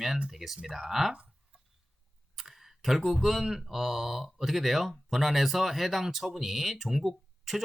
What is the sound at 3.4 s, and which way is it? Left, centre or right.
Speech, centre.